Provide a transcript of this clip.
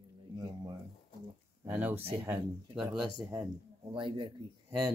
أنا والسي حامد، تبارك الله السي حامد. الله يبارك فيك.